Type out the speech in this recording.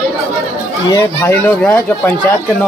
ये भाई लोग हैं जो पंचायत के।